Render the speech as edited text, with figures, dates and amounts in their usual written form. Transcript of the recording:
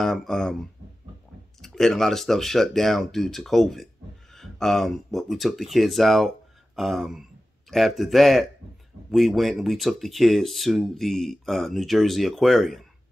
And a lot of stuff shut down due to COVID. But we took the kids out. After that, we went and we took the kids to the New Jersey Aquarium.